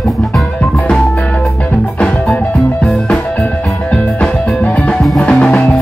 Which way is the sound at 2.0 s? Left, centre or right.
Left.